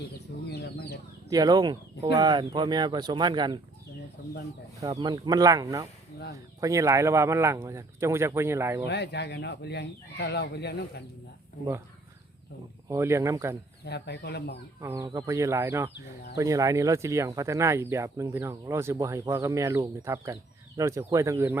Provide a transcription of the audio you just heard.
ก็สูงอยู่แล้วมันก็ เตี้ยลง เพราะว่าพ่อแม่ผสมพันธุ์กัน สมบัติแต่ ครับมันลั่งเนาะ ล่าง พ่อใหญ่หลายแล้วว่ามันลั่งว่าซั่นเจ้าฮู้จักพ่อใหญ่หลายบ่ ไว้จากกันเนาะไปเลี้ยงถ้าเราไปเลี้ยงน้ำกันอยู่ละ บ่โอ้เลี้ยงน้ำกัน แต่ไปก็ละหมอง อ๋อก็พ่อใหญ่หลายเนาะ หลาย พ่อใหญ่หลายนี่เราสิเลี้ยงพัฒนาอีกแบบหนึงพี่น้องเราสิบ่ให้พ่อกับแม่ลูกนี่ทับกัน เราจะคุยทางอื่นมา